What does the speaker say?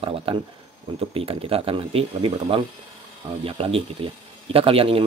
Perawatan untuk ikan kita akan nanti lebih berkembang biak lagi gitu ya. Jika kalian ingin